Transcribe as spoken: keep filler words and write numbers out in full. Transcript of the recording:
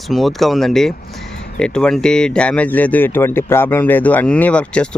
స్మూత్గా ఉందండి. ఎటువంటి డ్యామేజ్ లేదు, ఎటువంటి ప్రాబ్లం లేదు, అన్నీ వర్క్ చేస్తూ.